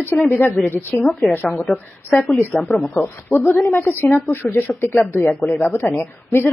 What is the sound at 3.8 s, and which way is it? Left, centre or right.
A woman's voice, left.